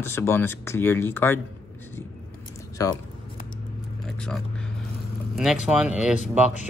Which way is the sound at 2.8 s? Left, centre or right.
Centre.